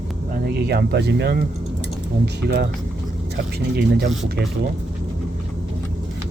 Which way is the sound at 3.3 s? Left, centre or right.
Right.